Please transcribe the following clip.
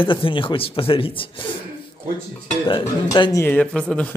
Это ты мне хочешь подарить? Хочете? Да не, я просто думаю.